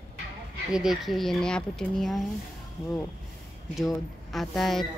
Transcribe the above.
ये देखिए, ये नया पिटूनिया है, वो जो आता है।